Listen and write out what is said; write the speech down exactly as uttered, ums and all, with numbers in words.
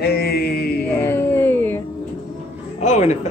Hey. Yay. Oh, and it